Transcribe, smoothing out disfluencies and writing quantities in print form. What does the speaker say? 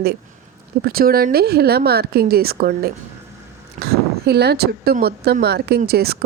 ఇప్పుడు చూడండి, ఇలా మార్కింగ్ చేసుకోండి. ఇలా చుట్టూ మొత్తం మార్కింగ్ చేసుకో.